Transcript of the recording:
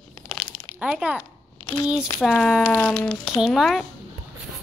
I got these from Kmart.